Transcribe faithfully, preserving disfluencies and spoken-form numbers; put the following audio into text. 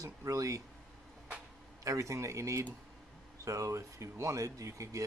Isn't really everything that you need, so if you wanted, you could get.